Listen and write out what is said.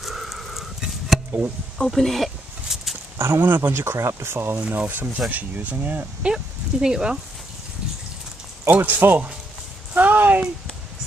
Oh. Open it. I don't want a bunch of crap to fall in though if someone's actually using it. Yep. Do you think it will? Oh, it's full. Hi.